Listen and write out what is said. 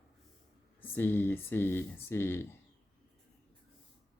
4 4 4